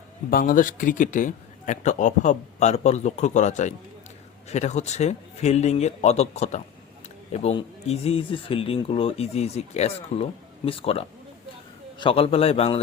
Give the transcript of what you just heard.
বাংলাদেশ ক্রিকেটে একটা অভাব বারবার লক্ষ্য করা যায়, সেটা হচ্ছে ফিল্ডিংয়ের অদক্ষতা এবং easy easy ফিল্ডিংগুলো, easy easy ক্যাচগুলো miss করা। সকালবেলায় বাংলাদেশ।